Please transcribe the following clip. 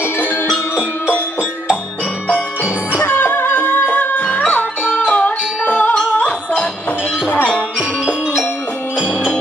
Samono.